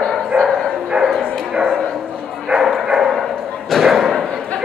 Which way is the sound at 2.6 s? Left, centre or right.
Centre.